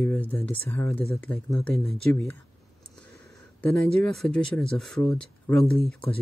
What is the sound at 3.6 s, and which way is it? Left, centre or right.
Speech, centre.